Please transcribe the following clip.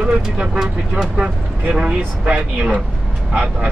Делайте такую путевку круиз по Нилу. От.